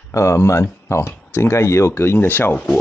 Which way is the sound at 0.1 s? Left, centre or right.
Left.